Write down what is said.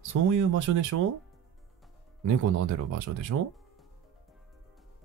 そういう場所でしょ？猫撫でる場所でしょ？